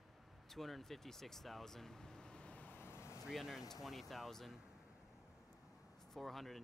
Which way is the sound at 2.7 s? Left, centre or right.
Left.